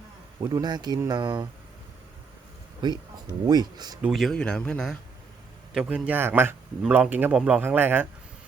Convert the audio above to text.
โอ้ยดูน่ากินเนาะ เฮ้ยโอ้ยดูเยอะอยู่นะเพื่อนนะ เจ้าเพื่อนยากมาลองกินครับผมลองครั้งแรกฮะ